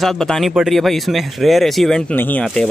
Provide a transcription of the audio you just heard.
साथ बतानी पड़ रही है भाई, इसमें rare AC vent नहीं आते।